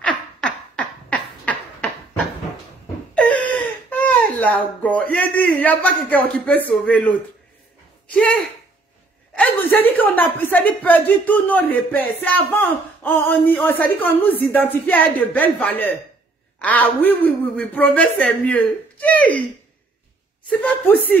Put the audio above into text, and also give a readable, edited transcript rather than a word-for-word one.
La go. Il dit, il n'y a pas quelqu'un qui peut sauver l'autre. J'ai dit qu'on a, ça dit perdu tous nos repères. C'est avant, ça dit qu'on nous identifiait à de belles valeurs. Ah oui, oui, oui, oui, province c'est mieux. C'est pas possible.